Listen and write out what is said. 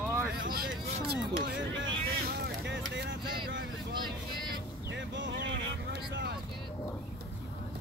It's a cool shirt.